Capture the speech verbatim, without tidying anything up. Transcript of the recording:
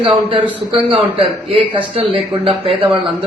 ఉంటారు, సుఖంగా ఉంటారు, ఏ కష్టం లేకుండా పేదవాళ్ళందరూ.